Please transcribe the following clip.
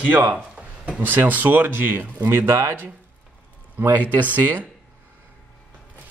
Aqui, ó, um sensor de umidade, um RTC.